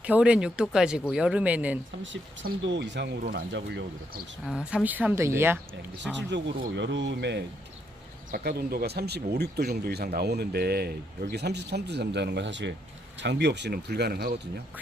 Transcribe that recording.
겨울엔 6도까지고 여름에는 33도 이상으로는 안 잡으려고 노력하고 있습니다. 아, 33도 이하? 네, 근데 실질적으로 여름에 바깥 온도가 35, 6도 정도 이상 나오는데 여기 33도 잡는다는 건 사실 장비 없이는 불가능하거든요.